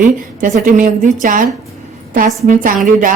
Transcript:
त्यासाठी मी अगदी 4 तास मी चांगली डाळ.